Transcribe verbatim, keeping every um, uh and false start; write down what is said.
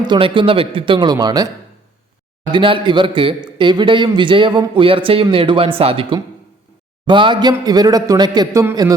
തുണയ്ക്കുന്ന വ്യക്തിത്വങ്ങളുമാണ്. അതിനാൽ ഇവർക്ക് എവിടെയും വിജയവും ഉയർച്ചയും നേടുവാൻ സാധിക്കും. ഭാഗ്യം ഇവരുടെ തുണയ്ക്കെത്തും എന്ന്.